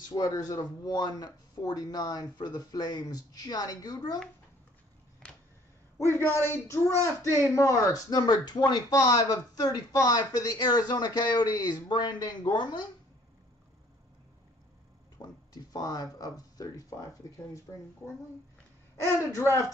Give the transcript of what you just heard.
Sweaters out of 149 for the Flames, Johnny Gaudreau. We've got a draft day marks, number 25 of 35 for the Arizona Coyotes, Brandon Gormley. 25 of 35 for the Coyotes, Brandon Gormley. And a draft